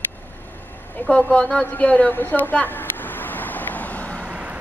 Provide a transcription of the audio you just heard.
高校の授業料無償化。